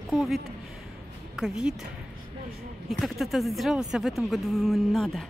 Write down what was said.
Ковид. И как-то задержалась, а в этом году надо.